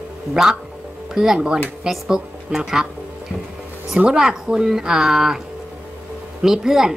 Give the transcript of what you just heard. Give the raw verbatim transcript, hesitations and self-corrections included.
บล็อกเพื่อนบน Facebook นะครับ สมมุติว่าคุณ มีเพื่อน